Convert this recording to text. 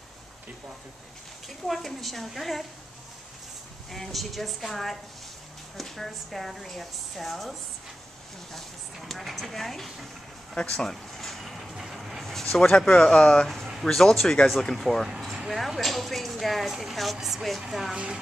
Keep walking. Keep walking, Michelle. Go ahead. And she just got her first battery of cells from Dr. Stenbrook today. Excellent. So what type of results are you guys looking for? Well, we're hoping that it helps with